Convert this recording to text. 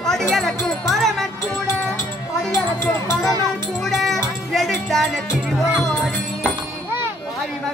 படியலக்கும் பரமன் கூட, படியலக்கும் பரமன் கூட எடுத்தான திருவோடி.